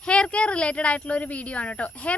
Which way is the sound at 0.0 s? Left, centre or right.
Left.